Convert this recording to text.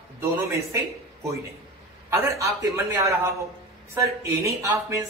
दोनों में से कोई नहीं। अगर आपके मन में आ रहा हो sir any of में।